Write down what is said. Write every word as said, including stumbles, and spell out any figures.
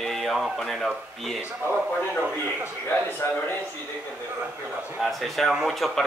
Vamos a ponerlo bien. Vamos a ponernos bien, que gane San Lorenzo y dejen de romper la bola. Hace ya muchos partidos.